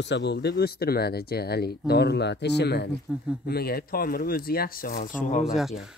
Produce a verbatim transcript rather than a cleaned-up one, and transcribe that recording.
Bo'lsa bo'ldi deb o'stirmadi, haligi dorilar tashlamadik. Nimaga? Tomiri o'zi yaxshi hozir shu Tomiri o'zi holatda ham.